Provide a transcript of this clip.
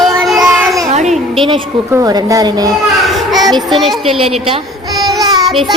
അവിടെ എന്തിനാ സ്കൂൾക്ക് പോരണ്ടാറിനെ? മിസ്സിന് ഇഷ്ടമില്ല. മിസ്.